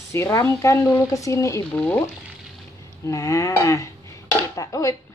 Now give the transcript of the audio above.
Siramkan dulu ke sini, Ibu. Nah, kita.